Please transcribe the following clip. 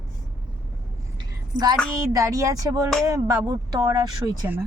গাড়ি দাঁড়িয়ে আছে বলে বাবুর তর আর সইছে না।